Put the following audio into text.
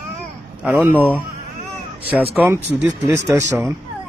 I don't know. She has come to this police station.